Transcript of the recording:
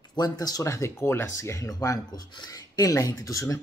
¿Cuántas horas de cola hacías en los bancos, en las instituciones?